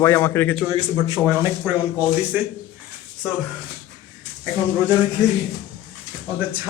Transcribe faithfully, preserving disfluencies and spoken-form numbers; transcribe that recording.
সবাই আমাকে রেখে চলে গেছে, বাট সবাই অনেক পরিমাণ কল দিছে। সো এখন রোজা রেখে ওদের।